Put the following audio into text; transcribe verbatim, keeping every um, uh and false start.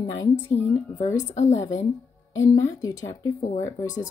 nineteen, verse eleven, and Matthew chapter four, verses